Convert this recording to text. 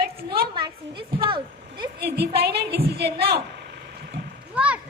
No marks in this house. This is the final decision now. What?